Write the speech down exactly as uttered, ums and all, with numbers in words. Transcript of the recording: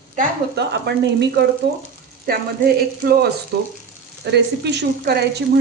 काय होतं, आपण नेहमी करतो त्यामध्ये एक फ्लो असतो. रेसिपी शूट करायची.